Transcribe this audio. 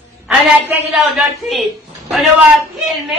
And I take it out dirty. Unu waan kill mi?